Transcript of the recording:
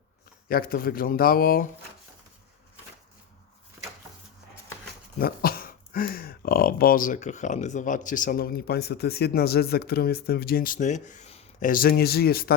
Jak to wyglądało. No, o Boże kochany, zobaczcie, szanowni państwo, to jest jedna rzecz, za którą jestem wdzięczny, że nie żyję w